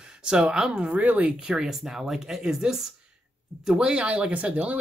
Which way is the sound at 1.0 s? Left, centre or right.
Right.